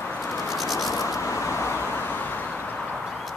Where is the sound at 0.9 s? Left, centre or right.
Left.